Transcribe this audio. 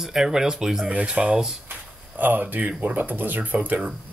Everybody else believes in the X-Files. Oh, dude, what about the lizard folk that are